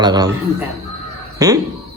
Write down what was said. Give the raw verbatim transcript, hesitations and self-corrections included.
வளர்க்கணும். ம்.